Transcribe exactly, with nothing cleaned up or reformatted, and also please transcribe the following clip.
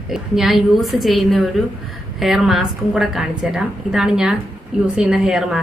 ഞാൻ യൂസ് ചെയ്യുന്ന ഒരു ഹെയർ മാസ്കും കൂടെ കാണിച്ചു തരാം. ഇതാണ് ഞാൻ യൂസ് ചെയ്യുന്ന ഹെയർ മാസ്ക്.